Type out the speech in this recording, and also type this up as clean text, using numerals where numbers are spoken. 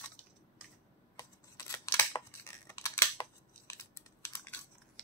(no speech)